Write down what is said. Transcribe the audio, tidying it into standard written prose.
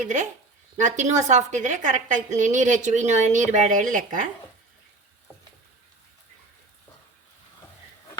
ಇದ್ದರೆ, ನಾವು ತಿನ್ನುವ ಸಾಫ್ಟ್ ಇದ್ದರೆ ಕರೆಕ್ಟಾಗಿ ನೀರು ಹೆಚ್ಚು, ಇನ್ನು ನೀರು ಬೇಡ ಹೇಳಿ ಲೆಕ್ಕ.